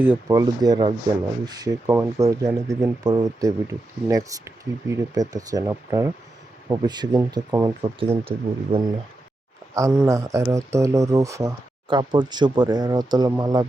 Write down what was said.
Follow দিয়ে রাখবেন। অবশ্যই কমেন্ট করে জানিয়ে দিবেন পরবর্তী ভিডিও কি, নেক্সট কি ভিডিও পেতে চান আপনারা, অবশ্যই কিন্তু কমেন্ট করতে কিন্তু ভুলবেন না। আলনা এর অর্থ হলো রোফা। কাপড় চোপড় এর অর্থ হলো মালা।